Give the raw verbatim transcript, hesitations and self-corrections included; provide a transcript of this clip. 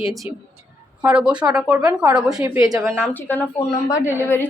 দিয়েছি। ঘরে বসে অর্ডার করবেন, ঘরে বসেই পেয়ে যাবেন। নাম, ঠিকানা, phone number, delivery.